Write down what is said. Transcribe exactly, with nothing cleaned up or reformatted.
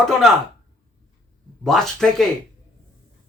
ঘটনা, বাস থেকে।